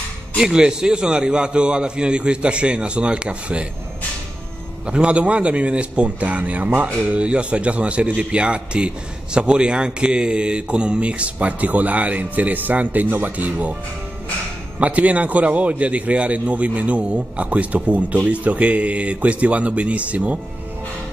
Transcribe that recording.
Igles, io sono arrivato alla fine di questa cena, sono al caffè. La prima domanda mi viene spontanea, ma io ho assaggiato una serie di piatti, sapori anche con un mix particolare, interessante, innovativo. Ma ti viene ancora voglia di creare nuovi menù a questo punto, visto che questi vanno benissimo?